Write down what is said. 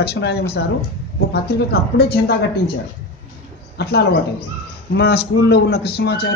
Lakshmi Rajam sir ఓ పత్రికకు అప్పుడే చందా కట్టించారు. అట్లా అలవాటైంది. మా స్కూల్లో ఉన్న కృష్ణమాచార్య.